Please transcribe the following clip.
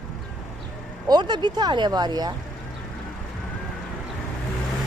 Orada bir tane var ya.